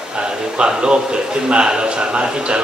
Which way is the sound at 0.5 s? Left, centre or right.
Right.